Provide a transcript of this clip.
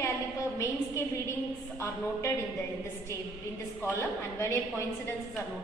Caliper main scale readings are noted in this table, in this column, and vernier coincidences are noted.